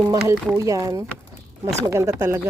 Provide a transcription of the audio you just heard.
Mahal po yan. Mas maganda talaga.